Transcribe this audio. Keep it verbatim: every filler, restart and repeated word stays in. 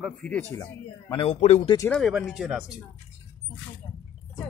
আমরা ফিরেছিলাম, মানে ওপরে উঠেছিলাম, এবার নিচে নামছি।